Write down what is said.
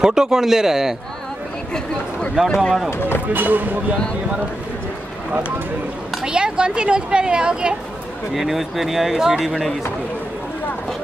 Photo कौन ले रहा है? लाडो हमारो इसकी जरूर मूवी आनी चाहिए हमारा। भैया कौन सी न्यूज पे रहोगे? ये न्यूज़ पे नहीं आएगी, सीडी बनेगी इसकी।